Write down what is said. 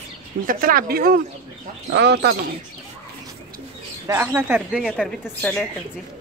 انت بتلعب بيهم؟ آه طبعا، ده أحلى تربية، تربية السلاحف دي.